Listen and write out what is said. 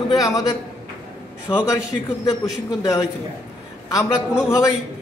আমাদের সহকারী শিক্ষকদের প্রশিক্ষণ দেওয়া হয়েছিল। আমরা কোনোভাবেই